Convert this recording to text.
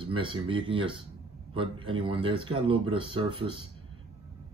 Missing, but you can just put anyone there. It's got a little bit of surface.